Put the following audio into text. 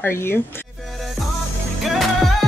Are you?